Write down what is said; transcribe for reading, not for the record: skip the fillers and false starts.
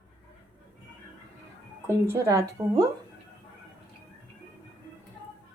కొంచెం రాతి పువ్వు.